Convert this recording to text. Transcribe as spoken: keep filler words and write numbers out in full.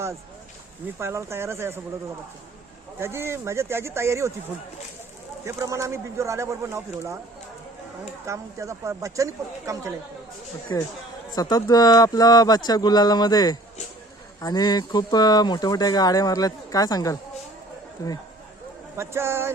आज मी पाहायला तयारच आहे असं बोलत होता बच्चा. त्याची म्हणजे त्याची तयारी होती फुल. त्याप्रमाणे आम्ही बिंजोर आल्याबरोबर नाव फिरवला आणि काम त्याचा प- बच्चानी पण काम केलंय. ओके, सतत अ, आपला बादशाह गुलालामध्ये आहे आणि खूप अ, मोठ्या मोठ्या गाड्या मारल्यात, काय सांगाल तुम्ही? बच्चा.